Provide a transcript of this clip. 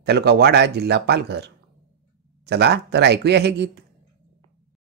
तालुका वाडा, जिल्हा पालघर. चला तर ऐकूया हे गीत.